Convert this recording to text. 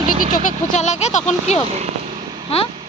যদি চোখে খোঁচা লাগে তখন কি হবে? হ্যাঁ।